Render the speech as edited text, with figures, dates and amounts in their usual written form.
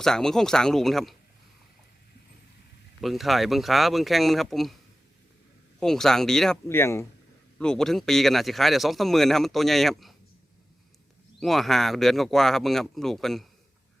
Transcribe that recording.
สร้างเบิ่งโครงสร้างลูกมันครับ เบิ่งถ่ายเบิ่งขาเบิ่งแข้งมันครับผม โครงสร้างดีนะครับเลี้ยง ลูกบ่ถึงปีกันน่าสิขายได้2-3 หมื่นนะครับมันตัวใหญ่ครับ งัว5 เดือนกว่าๆครับเบิ่งครับลูกเพิ่น